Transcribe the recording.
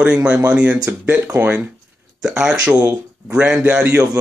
Putting my money into Bitcoin, the actual granddaddy of